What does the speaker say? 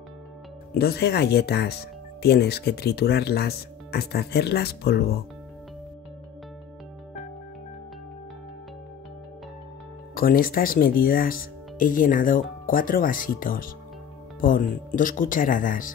12 galletas, tienes que triturarlas hasta hacerlas polvo. Con estas medidas he llenado 4 vasitos. Pon 2 cucharadas.